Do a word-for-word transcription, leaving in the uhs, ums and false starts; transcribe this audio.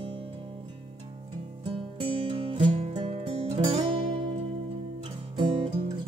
(no speech)